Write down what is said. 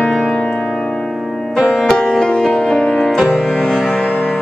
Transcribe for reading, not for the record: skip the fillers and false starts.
(no speech)